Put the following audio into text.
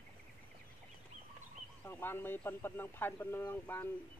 ចង់បានមេប៉ុណ្ណឹងផែនប៉ុណ្ណឹងបាន។